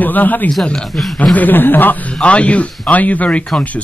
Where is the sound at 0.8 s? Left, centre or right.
Centre.